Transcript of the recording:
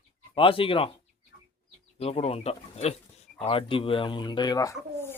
வா சீக்கிரம். இவ கூட வந்துட்டான். ஏ ஆட்டி முண்டைகளா.